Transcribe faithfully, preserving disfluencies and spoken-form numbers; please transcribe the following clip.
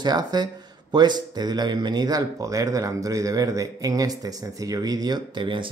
Se hace? Pues te doy la bienvenida al poder del Androide Verde. En este sencillo vídeo te voy a enseñar.